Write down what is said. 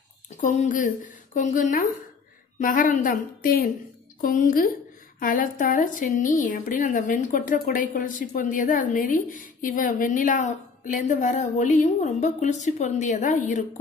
கொங்கு, கொங்குன்னா மகரந்தம், தேன். கொங்கு அலர்த்தார சென்னி அப்படின்னு அந்த வெண்கொற்ற குடை குளிர்ச்சி பொருந்தியது. அதுமாரி இவ வெண்ணிலாலேருந்து வர ஒளியும் ரொம்ப குளிர்ச்சி பொருந்தியதா இருக்கும்.